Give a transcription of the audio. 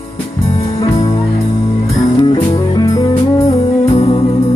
(no speech)